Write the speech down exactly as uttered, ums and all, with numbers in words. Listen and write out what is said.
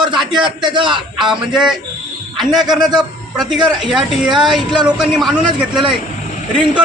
जाती हत्येचा आ, म्हणजे अन्याय करण्याचा प्रतिकार या या इथल्या लोकांनी मानूनच घेतलेला आहे. रिंगटोन.